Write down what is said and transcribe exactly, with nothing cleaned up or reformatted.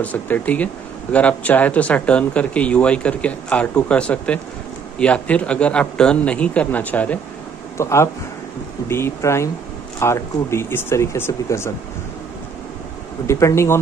सकते हैं, ठीक है। अगर आप चाहे तो ऐसा टर्न करके यू आई करके are to कर सकते हैं, या फिर अगर आप टर्न नहीं करना चाह रहे तो आप D prime R two D इस तरीके से भी कर सकते, डिपेंडिंग ऑन।